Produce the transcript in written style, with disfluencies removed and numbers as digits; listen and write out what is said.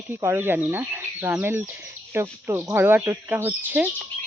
কী করো জানি না, গ্রামের ঘরোয়া টোটকা হচ্ছে।